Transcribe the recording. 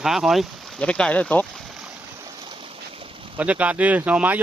หาหอย อย่าไปใกล้เลยตก บรรยากาศดีหน่อไม้